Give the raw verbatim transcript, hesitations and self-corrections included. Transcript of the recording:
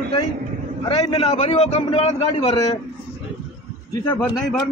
नहीं, अरे इन्हें ना भरी, वो कंपनी वाला तो गाड़ी भर रहे हैं, जिसे भर नहीं भर।